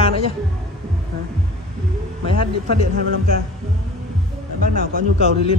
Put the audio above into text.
Nữa nhé. Máy phát điện 25k. Bác nào có nhu cầu thì liên.